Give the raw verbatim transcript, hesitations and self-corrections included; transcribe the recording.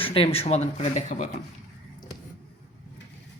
সেটাই আমি সমাধান করে দেখাবো এখন।